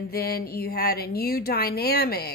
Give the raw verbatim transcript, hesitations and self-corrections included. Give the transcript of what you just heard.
And then you had a new dynamic.